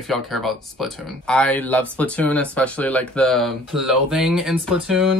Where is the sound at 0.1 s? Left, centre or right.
Centre.